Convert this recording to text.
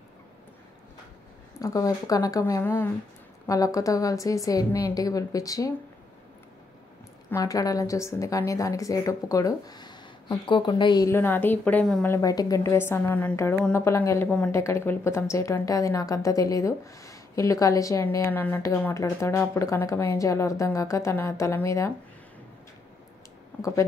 ఒకవైపు కనకమేమో వాళ్ళ అక్కతో కలిసి సేటుని ఇంటికి పిలిపించి మాట్లాడాలని చూస్తుంది. కానీ దానికి సేటు ఒప్పుకోడు. ఒప్పుకోకుండా ఈ ఇల్లు నాది, ఇప్పుడే మిమ్మల్ని బయటికి గెంటి వేస్తాను అని అంటాడు. ఉన్న పొలంగా వెళ్ళిపోమంటే ఎక్కడికి వెళ్ళిపోతాం సేటు అంటే అది నాకంతా తెలీదు, ఇల్లు ఖాళీ చేయండి అని అన్నట్టుగా మాట్లాడతాడు. అప్పుడు కనకం ఏం చేయాలో అర్థం కాక తన తల మీద ఒక పెద్ద